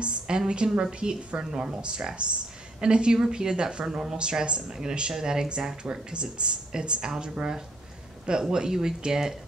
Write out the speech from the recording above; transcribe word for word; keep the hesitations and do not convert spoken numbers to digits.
And we can repeat for normal stress. And if you repeated that for normal stress, I'm not gonna show that exact work 'cause it's, it's algebra, but what you would get